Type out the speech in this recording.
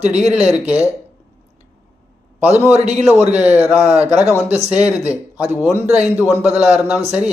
10 டிகிரியில் இருக்குது, 11 டிகிரியில் ஒரு கிரகம் வந்து சேருது. அது 1, 5, 9 இருந்தாலும் சரி,